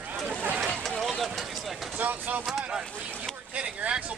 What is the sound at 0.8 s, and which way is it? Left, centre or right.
Run, centre.